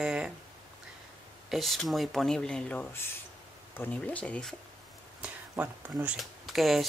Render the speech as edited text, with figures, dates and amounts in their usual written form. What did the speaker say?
Es muy ponible en los... ¿Ponible se dice? Bueno, pues no sé. Que